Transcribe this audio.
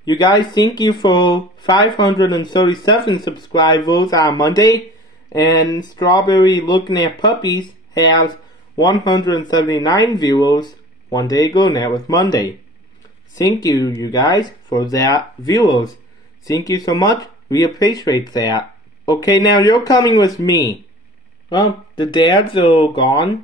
You guys, thank you for 537 subscribers on Monday, and Strawberry Looking at Puppies has 179 viewers one day ago, and that was Monday. Thank you, you guys, for that viewers. Thank you so much. We appreciate that. Okay, now you're coming with me. Well, the dads are gone.